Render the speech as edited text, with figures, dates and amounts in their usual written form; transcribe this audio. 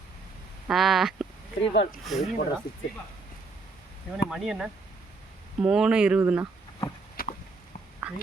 ஆ. 3 பால். 6. இவனே மணி என்ன? 3:20ண்ணா.